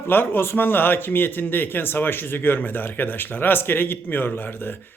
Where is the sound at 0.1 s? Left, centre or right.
Left.